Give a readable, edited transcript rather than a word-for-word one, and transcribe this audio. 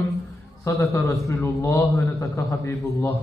Sadaka Resulullah ve netaka Habibullah.